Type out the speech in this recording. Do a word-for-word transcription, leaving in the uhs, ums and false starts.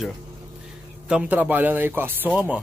Estamos trabalhando aí com a soma, ó.